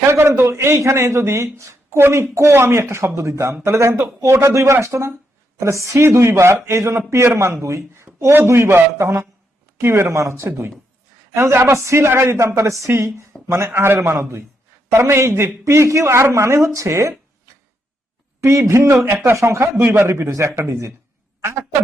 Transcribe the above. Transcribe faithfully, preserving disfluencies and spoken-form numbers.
খেয়াল করেন তো, এইখানে যদি কনি কো আমি একটা শব্দ দিতাম, তাহলে দেখেন তো ওটা দুইবার আসতো না? তাহলে সি দুইবার, এই জন্য পি এর মান দুই, ও দুইবার, তখন কিউ এর মান হচ্ছে দুই। এখন যদি আবার সি লাগাই দিতাম, তাহলে সি মানে আর এর মানও দুই। তার মানে এই যে P Q R মানে হচ্ছে পি ভিন্ন একটা সংখ্যা দুইবার রিপিট হয়েছে, একটা ডিজিট। আর একটা।